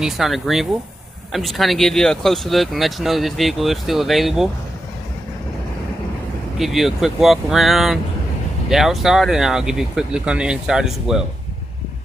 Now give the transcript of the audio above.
Nissan of Greenville. I'm just kind of give you a closer look and let you know that this vehicle is still available. Give you a quick walk around the outside, and I'll give you a quick look on the inside as well.